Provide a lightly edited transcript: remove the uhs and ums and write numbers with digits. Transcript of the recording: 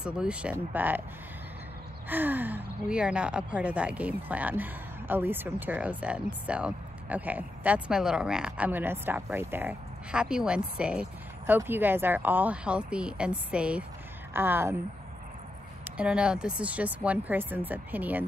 Solution, but we are not a part of that game plan, at least from Turo's end. So, okay, that's my little rant. I'm gonna stop right there. Happy Wednesday. Hope you guys are all healthy and safe. I don't know, this is just one person's opinion.